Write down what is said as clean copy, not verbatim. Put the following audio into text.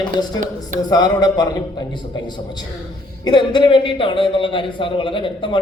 Just സാറോടെ പറഞ്ഞു. Thank you sir, thank you so much. ഇത് എന്തിനു വേണ്ടിയിട്ടാണ് എന്നുള്ള കാര്യം സാറ് വളരെ വ്യക്തമായിട്ട്.